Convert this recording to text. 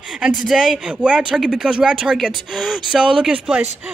And today we're at Target because we're at Target. So look at this place.